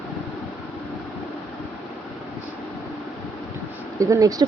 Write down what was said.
ఇక నెక్స్ట్.